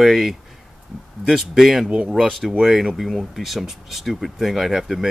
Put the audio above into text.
Way this band won't rust away and won't be some stupid thing I'd have to make.